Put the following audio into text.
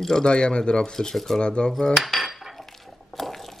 I dodajemy dropsy czekoladowe.